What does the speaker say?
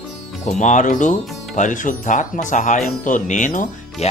కుమారుడు, పరిశుద్ధాత్మ సహాయంతో నేను.